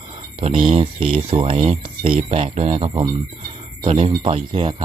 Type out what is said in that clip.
ตัวนี้สีสวยสีแปลกด้วยนะครับผม ตัวนี้ผมปล่อยอยู่ที่ราคา